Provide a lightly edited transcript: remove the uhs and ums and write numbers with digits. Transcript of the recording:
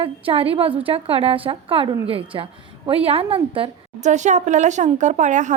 चारी बाजूच्या कडा अशा काढून घ्यायच्या व यानंतर जशा आपल्याला शंकरपाळ्या.